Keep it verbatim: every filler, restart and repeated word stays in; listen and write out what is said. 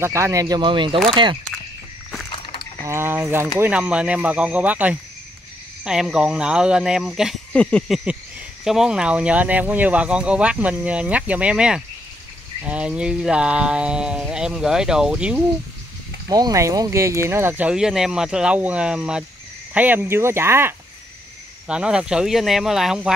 Tất cả anh em cho mọi miền Tổ quốc ha. À, gần cuối năm mà anh em bà con cô bác ơi, em còn nợ anh em cái cái món nào nhờ anh em cũng như bà con cô bác mình nhắc giùm em ha. À, như là em gửi đồ thiếu món này món kia gì, nó thật sự với anh em mà lâu mà thấy em chưa có trả là nó thật sự với anh em là không phải.